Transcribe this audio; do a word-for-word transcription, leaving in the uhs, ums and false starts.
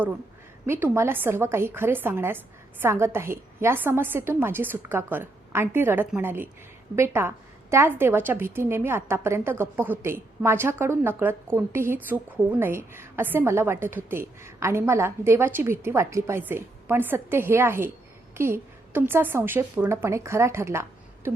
करून मी तुम्हाला सर्व काही खरे सांगण्यास सांगत आहे. या समस्येतून माझी सुटका कर. आंटी रडत म्हणाली, बेटा, त्याच देवाच्या भीतीने मी आतापर्यंत गप्प होते. माझ्याकडून नकळत कोणतीही चूक होऊ नये असे मला वाटत होते आणि मला देवाची भीती वाटली पाहिजे. पण सत्य हे आहे की तुमचा संशय पूर्णपणे खरा ठरला.